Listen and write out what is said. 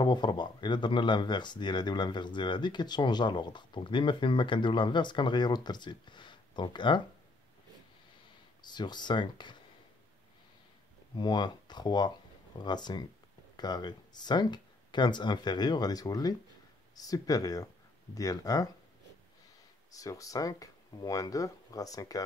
في 4. الا درنا l'inverse ديال هادي و l'inverse ديال هادي كيتشونجا l'ordre. Donc ديما فين ما كنديرو l'inverse كنغيرو الترتيب. Donc 1 sur 5 moins 3 racine carrée 5 كانت inférieure غادي تولي supérieure ديال 1 sur 5 moins 2 racine carrée.